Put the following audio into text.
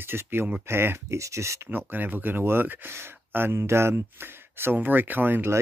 It's just beyond repair. It's just not ever going to work. And someone very kindly